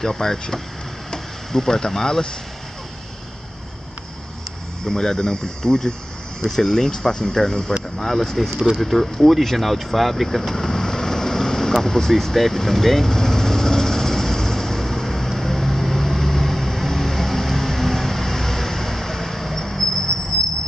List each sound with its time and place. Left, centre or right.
0.0 s speech: centre
4.8 s speech: left
8.0 s speech: centre
10.5 s vehicle: centre